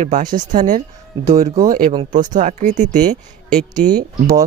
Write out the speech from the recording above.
বাসস্থানের দৈর্ঘ্য এবং প্রস্থ আকৃতিতে একটি।